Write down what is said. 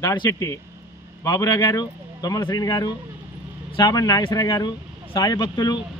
దాడిశెట్టి బాబురావు గారు, తుమ్మల శ్రీని గారు, చామండి నాగేశ్వరరావు గారు, సాయి భక్తులు.